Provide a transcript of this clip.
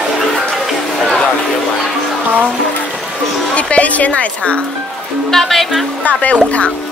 我不知道你先买。好，一杯鲜奶茶。大杯吗？大杯无糖。